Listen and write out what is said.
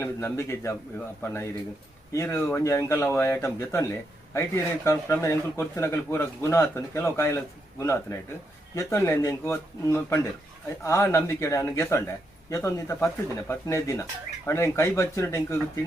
ನಂಬಿಕೆ ಅಪ್ಪನ ಈರಿಗೆ ಈರು ಒಂಜಿ ಎಂಕಲ್ ಐಟಮ್ ಗೆತ್ತೊನ್ಲೆ IT ಕ್ರಮೇಣ ಎಂಕುಲು ಕೊರ್ತಿನಕಲ್ ಪೂರ ಗುಣ ಆತನ, ಕೆಲವು ಕಾಯಿಲೆ ಗುಣ ಆತನ ಐಟ್ ಗೆತ್ತೊನ್ಲೆ ಅಂದ್ ಎಂಕು ಪಂಡೇರು. ಆ ನಂಬಿಕೆ ನಾನು ಗೆತ್ತೊಂಡೆ. ಗೆತ್ತೊಂದಿತ್ತ 10 ದಿನ, 10ನೇ ದಿನ ಅಂಡ ಎಂಕ್ ಕೈ ಬಚ್ಚಿನ ಎಂಕ್.